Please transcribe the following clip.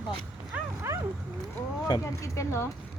โอ้ ครับ แคนกินเป็นเหรอ?